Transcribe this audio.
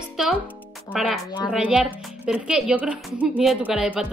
Esto para rayar. Pero es que yo creo... Mira tu cara de pato.